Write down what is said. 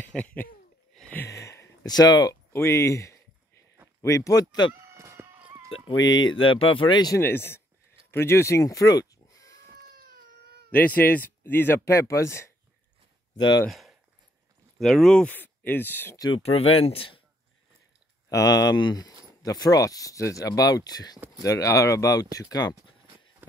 So we put the perforation is producing fruit. These are peppers. The roof is to prevent the frosts that are about to come.